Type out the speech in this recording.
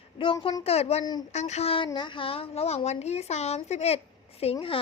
ดวงคนเกิดวันอังคารนะคะ ระหว่างวันที่ 31 สิงหา